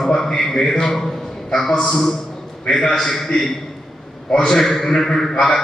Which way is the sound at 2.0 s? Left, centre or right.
Centre.